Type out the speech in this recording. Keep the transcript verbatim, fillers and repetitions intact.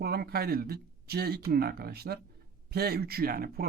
Program kaydedildi. C ikinin arkadaşlar P üçü yani.